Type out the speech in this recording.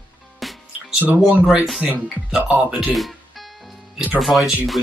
So the one great thing that Arbor do is provide you with